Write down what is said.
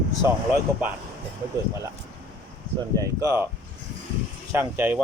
200 กว่าบาทผมไปเบิกมาละ ส่วนใหญ่ก็ ช่างใจว่า